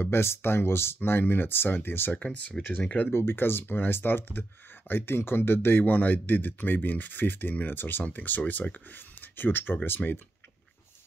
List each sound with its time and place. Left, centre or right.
0.0 s speech: left
2.1 s speech: centre
3.1 s speech: left